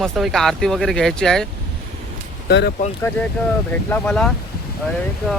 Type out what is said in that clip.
मस्तपैकी आरती वगैरे घ्यायची आहे. तर पंकज एक भेटला मला एक.